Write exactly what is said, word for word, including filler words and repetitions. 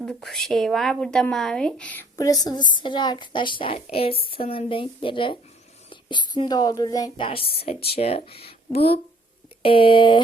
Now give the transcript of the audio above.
Şey var. Burada mavi. Burası da sarı arkadaşlar. Elsa'nın renkleri. Üstünde olduğu renkler saçı. Bu e,